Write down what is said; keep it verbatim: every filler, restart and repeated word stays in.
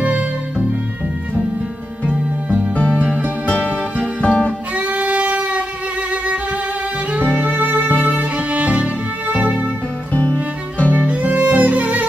(no speech)